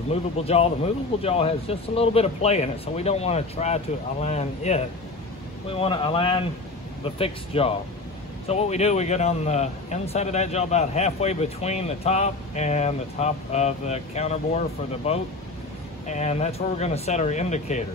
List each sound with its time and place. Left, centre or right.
0.1 s a man's voice: centre